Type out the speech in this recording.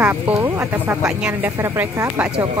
Kapo atau bapaknya Nanda Prega, Pak Joko.